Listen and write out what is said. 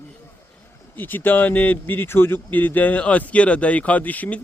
İki tane, biri çocuk biri de asker adayı kardeşimiz.